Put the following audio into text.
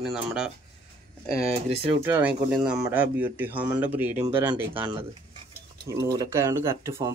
നമ്മുടെ ഗ്രിസിൽ വിട്ട് ഇറങ്ങിക്കൊണ്ടിരുന്ന നമ്മുടെ ബ്യൂട്ടി ഹോമിന്റെ ബ്രീഡിംഗ് പേരാണ് ഈ കാണുന്നത്. ഈ മൂലൊക്കെ ആയതുകൊണ്ട് കറക്റ്റ് ഫോം.